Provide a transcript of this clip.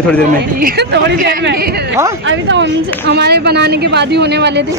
थोड़ी देर में। थोड़ी देर में। हाँ? अभी तो हमारे बनाने के बाद ही होने वाले थे।